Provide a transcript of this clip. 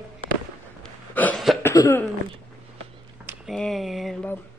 Man, bro.